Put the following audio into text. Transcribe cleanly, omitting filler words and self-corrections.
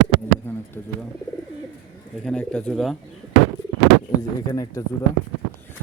এই যে এখানে একটা জোড়া, এখানে একটা জোড়া, এই যে এখানে একটা জোড়া।